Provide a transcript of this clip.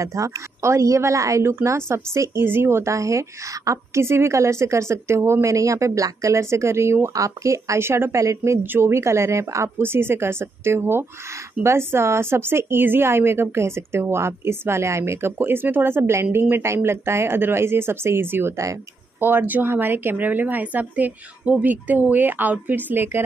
था। और ये वाला I look ना सबसे इजी होता है, आप किसी भी कलर से कर सकते हो। मैंने यहाँ पे ब्लैक कलर से कर रही हूँ। आपके eye shadow palette में जो भी कलर है आप उसी से कर सकते हो। बस सबसे easy eye makeup कह सकते हो आप इस वाले आई मेकअप को। इसमें थोड़ा सा ब्लेंडिंग में टाइम लगता है, अदरवाइज़ ये सबसे ईजी होता है। और जो हमारे कैमरे वाले भाई साहब थे वो भीगते हुए आउटफिट्स लेकर।